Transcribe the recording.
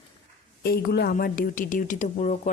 এইগুলো আমার ডিউটি তো পুরো।